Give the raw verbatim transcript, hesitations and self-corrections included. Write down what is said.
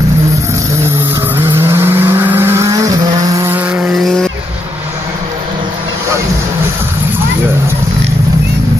Yeah.